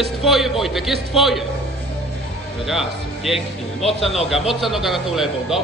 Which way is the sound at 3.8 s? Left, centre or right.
Left.